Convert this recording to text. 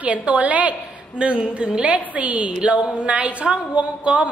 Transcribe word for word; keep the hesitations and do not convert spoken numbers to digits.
เขียนตัวเลขหนึ่งถึงเลขสี่ลงในช่องวงกลม